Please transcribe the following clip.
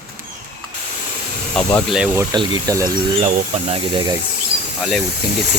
ಅವಾಗಲೇ ಹೋಟೆಲ್ ಗೀಟಲ್ ಎಲ್ಲ ಓಪನ್ ಆಗಿದೆ ಗೈಸ್. ಅಲ್ಲೇ ತಿಂಡಿ.